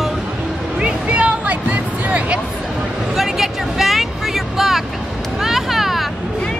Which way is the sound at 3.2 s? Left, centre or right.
Centre.